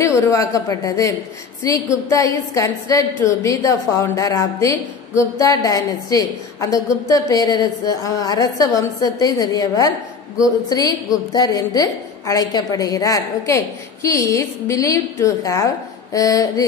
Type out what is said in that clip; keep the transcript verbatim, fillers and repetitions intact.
உருவாக்கப்பட்டது. Sri Gupta is considered to be the founder of the Gupta dynasty. அந்த குப்த பேரரசு அரச வம்சத்தை நிறுவியவர் ஸ்ரீ குப்தர் என்று அழைக்கப்படுகிறார். Okay, he is believed to have.